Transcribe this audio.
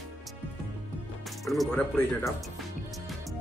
ମୁଇଁ ଘରେ ପୁଡ଼େଇଛେ ଏଟା।